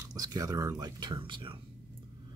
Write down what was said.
Let's gather our like terms now.